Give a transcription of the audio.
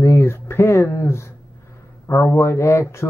These pins are what actually